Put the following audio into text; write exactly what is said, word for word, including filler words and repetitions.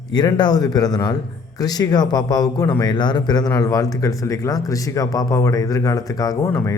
இரண்டாவது பிறந்தநாள் கிருஷிகா பாப்பாவுக்கும் நம்ம எல்லாரும் பிறந்தநாள் வாழ்த்துக்கள் சொல்லிக்கலாம். கிருஷிகா பாப்பாவோட எதிர்காலத்துக்காகவும் நம்ம.